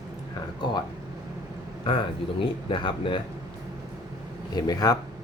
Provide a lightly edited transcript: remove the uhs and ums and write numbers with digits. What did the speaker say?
หาก่อน อยู่ตรงนี้นะครับนะ เห็นไหมครับ